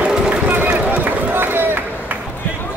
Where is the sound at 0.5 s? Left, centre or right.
Right.